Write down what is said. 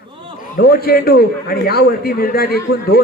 No चेंडू आणि यावरती मिळतात एकूण 2.